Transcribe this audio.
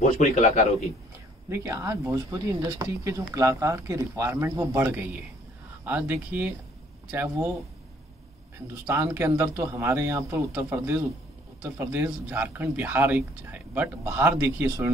भोजपुरी कलाकारों की? देखिए, आज भोजपुरी इंडस्ट्री के जो कलाकार के रिक्वायरमेंट वो बढ़ गई है। आज देखिए, चाहे वो हिंदुस्तान के अंदर तो हमारे यहाँ पर उत्तर प्रदेश, झारखंड, बिहार एक है, बट बाहर देखिए।